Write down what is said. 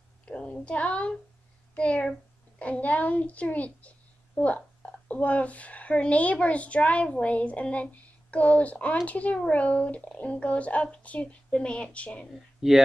Going down there and down through one of her neighbor's driveways, and then goes onto the road and goes up to the mansion. Yeah.